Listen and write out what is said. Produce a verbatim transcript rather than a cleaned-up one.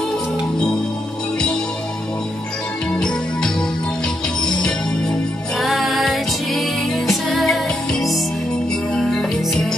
My Jesus,